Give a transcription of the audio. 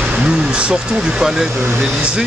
Nous sortons du palais de l'Élysée.